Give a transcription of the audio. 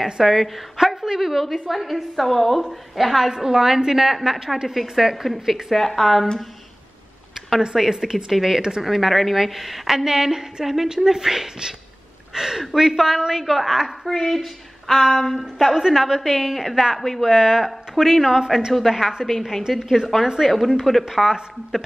So hopefully we will. This one is so old. It has lines in it. Matt tried to fix it, couldn't fix it. Honestly, it's the kids' TV. It doesn't really matter anyway. And then, did I mention the fridge? We finally got our fridge. That was another thing that we were putting off until the house had been painted, because honestly, I wouldn't put it past the